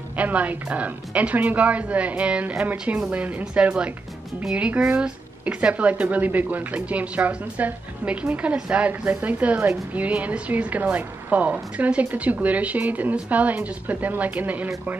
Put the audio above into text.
And like Antonio Garza and Emma Chamberlain instead of like beauty gurus, except for like the really big ones like James Charles and stuff. Making me kind of sad because I feel like the like beauty industry is gonna like fall. It's gonna take the two glitter shades in this palette and just put them like in the inner corner.